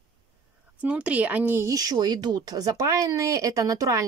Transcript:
Внутри они еще идут запаянные, это натуральный.